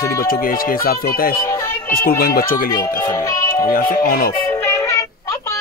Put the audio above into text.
बच्चों के एज के हिसाब से होता है, स्कूल गोइंग बच्चों के लिए होता है सर ये। और यहाँ से ऑन ऑफ।